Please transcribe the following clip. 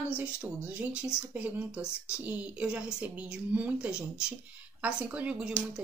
Nos estudos, gente, isso é perguntas que eu já recebi de muita gente. Assim que eu digo de muita